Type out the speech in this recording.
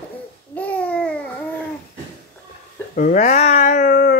Wow.